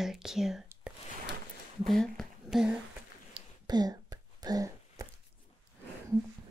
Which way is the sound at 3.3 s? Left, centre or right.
Centre.